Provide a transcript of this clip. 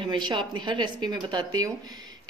हमेशा अपनी हर रेसिपी में बताती हूँ।